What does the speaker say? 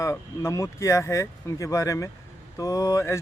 नमूद किया है उनके बारे में। तो।